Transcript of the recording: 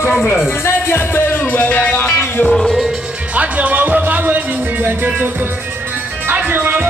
Complex.